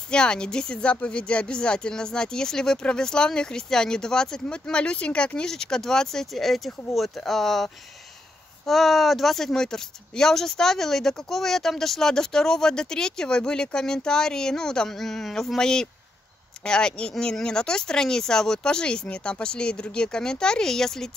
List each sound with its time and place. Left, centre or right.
0.1 s speech: centre